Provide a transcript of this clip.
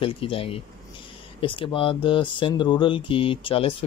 Fill की जाएंगी। इसके बाद सिंध रूरल की 40।